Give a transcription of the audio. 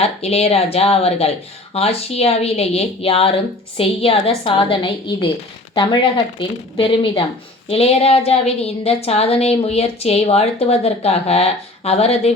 இளையராஜா அவர்கள். ஆசியாவிலேயே யாரும் செய்யாத சாதனை இது. தமிழகத்தின் பெருமிதம். இளையராஜாவின் இந்த சாதனை முயற்சியை வாழ்த்துவதற்காக அவரது.